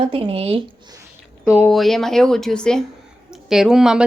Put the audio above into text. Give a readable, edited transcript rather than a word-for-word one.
હતી ને એ તો એમાં એવું થયું છે કે રૂમમાં.